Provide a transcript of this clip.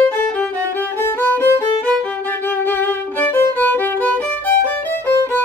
(no speech)